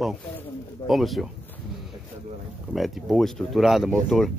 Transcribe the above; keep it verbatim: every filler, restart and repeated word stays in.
Bom, bom, meu senhor. Caminhonete boa, estruturada, motor.